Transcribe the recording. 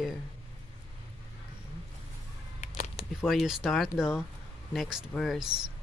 Before you start the next verse.